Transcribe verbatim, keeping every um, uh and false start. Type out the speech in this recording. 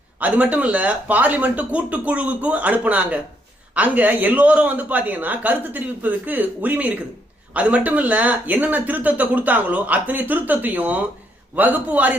அது மட்டும் இல்ல, பார்லிமெண்ட் கூட்டுக்குழுவுக்கும் அனுப்புனாங்க. அங்க எல்லோரும் வந்து பாத்தீங்கன்னா கருத்து தெரிவிப்பதற்கு உரிமை இருக்குது. அது மட்டும் இல்ல, என்னென்ன திருத்தத்தை கொடுத்தாங்களோ அத்தனை திருத்தத்தையும் வகுப்பு வாரி.